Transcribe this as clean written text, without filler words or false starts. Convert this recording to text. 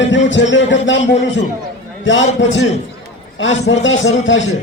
હું છેલ્લી વખત નામ બોલું છું, ત્યાર પછી આ સ્પર્ધા શરૂ થશે.